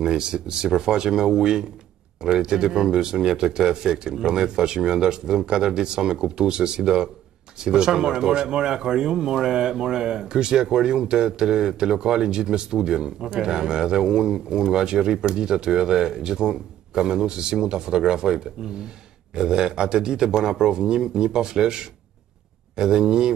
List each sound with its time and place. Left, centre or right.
0.0 s speech: right